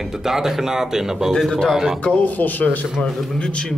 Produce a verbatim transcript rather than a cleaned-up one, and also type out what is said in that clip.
Ik denk dat daar de granaten in naar boven Ik denk dat daar de kwamen. Kogels, zeg maar, de munitie.